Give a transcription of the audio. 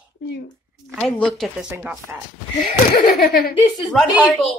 You. I looked at this and got fat. This is Run hard, eat.